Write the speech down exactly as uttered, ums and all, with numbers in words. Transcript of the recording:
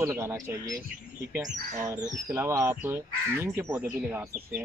लगाना चाहिए, ठीक है। और इसके अलावा आप नीम के पौधे भी लगा सकते हैं।